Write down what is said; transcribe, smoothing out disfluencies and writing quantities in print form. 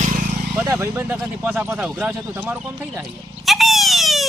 બધા ભાઈબંધ કનથી પાછા પાછા ઉઘરાવશે તો તમારું કામ થઈ જાય યાર.